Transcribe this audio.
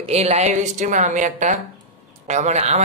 এই লাইভ স্ট্রিমে আমি একটা মানে আমার।